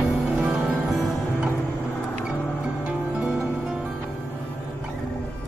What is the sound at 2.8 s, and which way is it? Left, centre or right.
Music, centre.